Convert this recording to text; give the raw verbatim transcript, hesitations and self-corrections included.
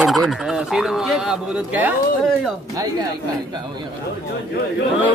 Game, game. Oh, sino makakabunot kaya? Ay, ikaw, ikaw, ikaw. Oh, yan.